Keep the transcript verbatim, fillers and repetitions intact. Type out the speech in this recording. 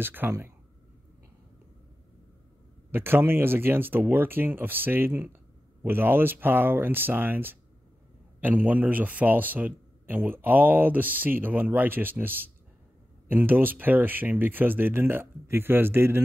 Coming. The coming is against the working of Satan with all his power and signs and wonders of falsehood, and with all deceit of unrighteousness in those perishing, because they did not, because they did